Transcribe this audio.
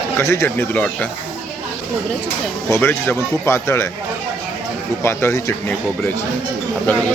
कशी चटणी तुला वाटतं? खोबऱ्याचीच आहे. खोबऱ्याची, पण खूप पातळ आहे. खूप पातळ ही चटणी आहे खोबऱ्याची. आपल्याकडे.